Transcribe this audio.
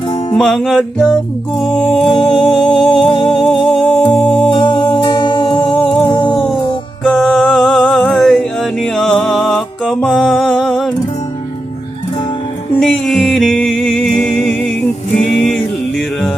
Mga damgo kay ania ka man niining kiliran.